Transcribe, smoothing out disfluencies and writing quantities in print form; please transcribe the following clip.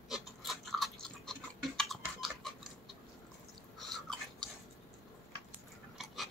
(no speech)